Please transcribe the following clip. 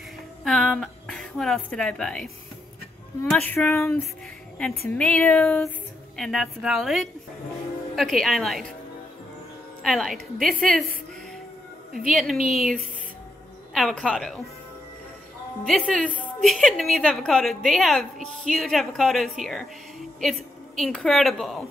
What else did I buy? Mushrooms and tomatoes, and that's about it. Okay, I lied. I lied. This is Vietnamese avocado. This is Vietnamese avocado. They have huge avocados here. It's incredible.